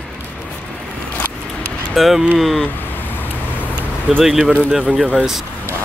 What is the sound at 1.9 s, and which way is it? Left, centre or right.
Speech, centre.